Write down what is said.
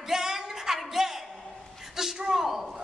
Again and again. The strong.